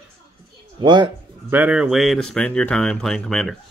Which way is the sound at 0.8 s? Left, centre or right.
Centre.